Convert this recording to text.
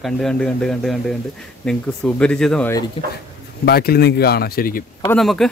കണ്ട് കണ്ട് കണ്ട് കണ്ട് കണ്ട് കണ്ട് നിങ്ങൾക്ക് സുപരിചിതമായിരിക്കും. ബാക്കിൽ നിങ്ങൾക്ക് കാണാം ശരിക്കും. അപ്പം നമുക്ക്